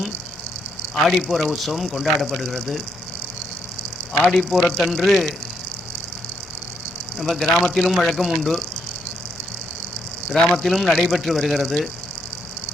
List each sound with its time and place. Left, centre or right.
1.0 s speech: centre
4.1 s a man's voice: centre
4.4 s speech: centre
7.2 s speech: centre
10.5 s speech: centre